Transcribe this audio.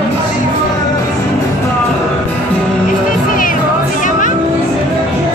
Este es el, ¿cómo se llama?